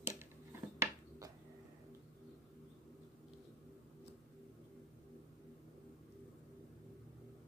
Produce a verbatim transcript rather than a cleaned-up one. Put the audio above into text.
(no speech)